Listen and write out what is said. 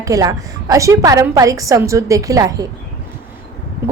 केला अशी पारंपरिक समजूत देखील आहे.